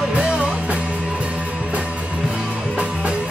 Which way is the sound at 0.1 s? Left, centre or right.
Right.